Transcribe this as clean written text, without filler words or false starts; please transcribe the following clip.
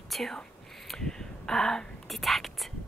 To detect.